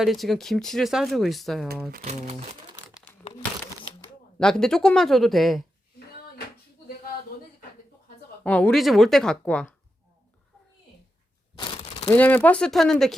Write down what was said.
지금 김치를 싸주고 있어요. 또. 나 근데 조금만 줘도 돼. 그러면 이거 주고 내가 너네 집 갈 때 또 가져갈게. 어, 우리 집 올 때 갖고 와. 왜냐면 버스 타는데.